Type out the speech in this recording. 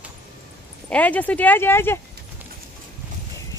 এই যে সুইটি, এই যে, এই যে।